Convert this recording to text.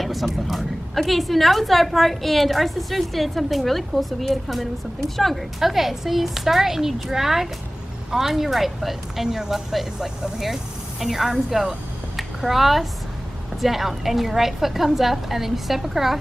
With something harder. Okay, so now it's our part, and our sisters did something really cool, so we had to come in with something stronger. Okay, so you start and you drag on your right foot, and your left foot is like over here, and your arms go cross, down, and your right foot comes up, and then you step across.